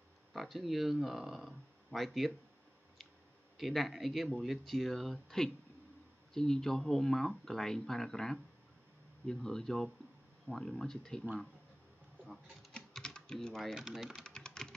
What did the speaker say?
តោះអញ្ចឹងយើងវាយទៀតគេដាក់អីគេ bullet ជា text អញ្ចឹងយើងចូល home មកកន្លែង paragraph យើងរើសយក point វាមកជា text មកតោះយើងវាយ next។